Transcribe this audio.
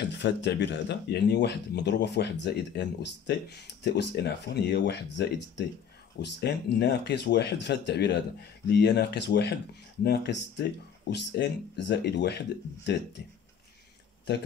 في هذا التعبير هذا، يعني واحد مضروبة في واحد زائد n أس t، t أس n عفوا، هي واحد زائد t أس n ناقص واحد في هذا التعبير هذا اللي هي ناقص واحد ناقص t أس n زائد واحد dt.